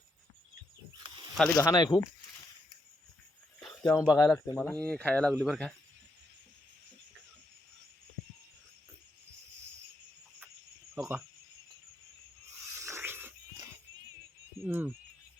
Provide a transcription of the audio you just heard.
खाली घाण आहे खूप, त्यामुळे बघायला लागते मला. मी खायला लागली बरं का. हो का?